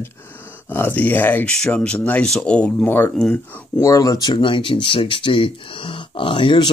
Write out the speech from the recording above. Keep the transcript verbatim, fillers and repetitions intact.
Uh, the Hagstroms, a nice old Martin Wurlitzer, nineteen sixty. Uh, here's